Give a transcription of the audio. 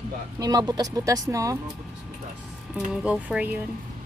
May mga butas-butas, no? Mga butas-butas. Go for yun.